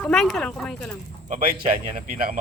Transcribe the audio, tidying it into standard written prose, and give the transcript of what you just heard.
Kumain ka lang, kumain ka lang. Mabait siya, yan ang pinaka.